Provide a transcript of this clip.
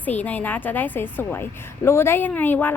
สีหน่อยนะจะได้สวยๆ รู้ได้ยังไงว่า